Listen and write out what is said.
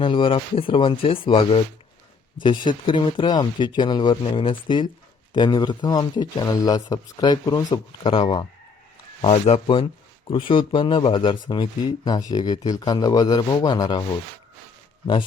चॅनलवर आपले सर्वांचे स्वागत. जे शेतकरी मित्र आमचे चॅनलवर नवीन असतील, त्यांनी प्रथम आमच्या चॅनलला सबस्क्राईब करून सपोर्ट करावा. आज आपण कृषी उत्पन्न बाजार समिती, नाशिक येथील कांदा बाजार भाव पाहणार आहोत. नाशिक.